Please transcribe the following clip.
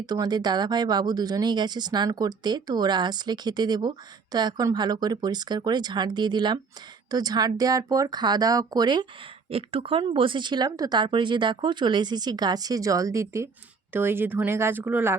তোমাদের দাদাভাই বাবু দুজনেই গেছে স্নান করতে, তো ওরা আসলে খেতে দেবো। তো এখন ভালো করে পরিষ্কার করে ঝাড় দিয়ে দিলাম। তো ঝাড় দেওয়ার পর খাওয়া দাওয়া করে একটুক্ষণ বসেছিলাম। তো তারপরে যে দেখো চলে এসেছি গাছে জল দিতে। তো এই যে ধনে গাছগুলো।